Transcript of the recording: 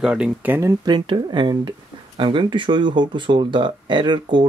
Regarding Canon printer, and I'm going to show you how to solve the error code.